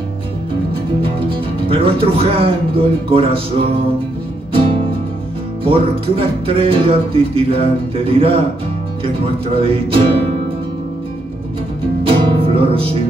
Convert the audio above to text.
Pero estrujando el corazón, porque una estrella titilante dirá que es nuestra dicha, flor.